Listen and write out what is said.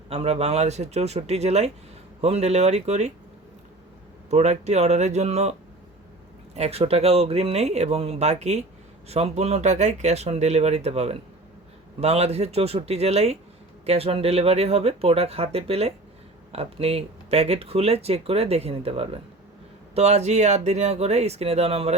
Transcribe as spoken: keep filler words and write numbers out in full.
আমরা বাংলাদেশের চৌষট্টি জেলায় হোম ডেলিভারি করি। প্রোডাক্টটি অর্ডারের জন্য একশো টাকা অগ্রিম নেই এবং বাকি সম্পূর্ণ টাকাই ক্যাশ অন ডেলিভারিতে পাবেন। বাংলাদেশের চৌষট্টি জেলায় cash on delivery হবে। প্রোডাক্ট হাতে পেলে আপনি প্যাকেট খুলে চেক করে দেখে নিতে পারবেন। তো আজই আর দেরি না করে স্ক্রিনে দেওয়া নাম্বারে।